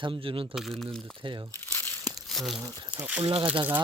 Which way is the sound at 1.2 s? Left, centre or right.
Right.